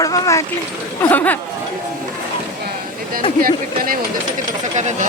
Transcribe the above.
ಮಾಮ ಹಾಕ್ಲಿ ಮಾಮ. ನಿಧಾನಕ್ಕೆ ಹಾಕ್ಬೇಕು ತಾನೇ, ಒಂದೇ ಸತಿ ಬರ್ಸಕ್ಕಾಗದ.